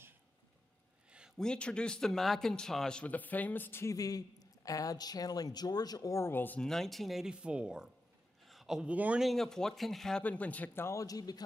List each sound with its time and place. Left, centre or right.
1.4 s speech: centre
3.8 s a man's voice: left
6.1 s speech: left
6.6 s speech: centre
8.5 s a sound: centre
8.9 s speech: centre
9.2 s speech: centre
10.2 s speech: centre
11.0 s a man's voice: left